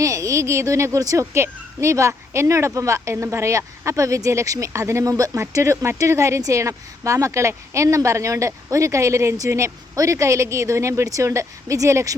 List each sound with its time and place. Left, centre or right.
0.0 s a child's voice: right